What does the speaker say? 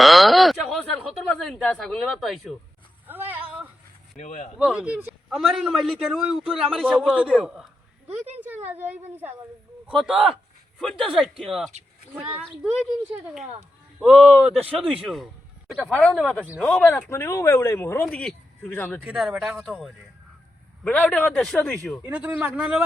আচ্ছা, কও চাইন, কতর মাঝে নিতা ছাগল নেবা তো আইছো? আমার ইনো মাইলি কেন? ওই উঠো রে, আমার হিসাব করতে দেও। 200-300-র মাঝে অইবো নি ছাগল? কত? 50-60 টেকা। না, 200-300 টেকা। ও, 150-200। এটা ফারাও নেবা তাছি না। ও ভাই, রাত মানে, ও ভাই, উড়াই মোহরন দিকি। তুমি সামনে থেকে। কিতার বেটা কত করে? বেটা, ওটা 150-200। ইনো তুমি মাগনা নেবা।